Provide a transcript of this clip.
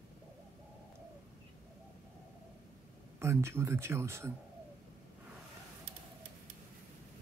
斑鸠的叫声。